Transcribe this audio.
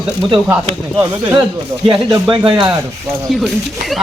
હું તો એવું ખાતો જ નહીં. તો અમે તો એવું જ હતો. ઘેરથી દબાઈને ખાઈને આવ્યો હતો. બસ.